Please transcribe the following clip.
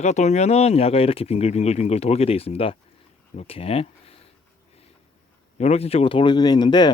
야가 돌면은 야가 이렇게 빙글빙글빙글 돌게 되어 있습니다. 이렇게 식으로 돌게 되어 있는데,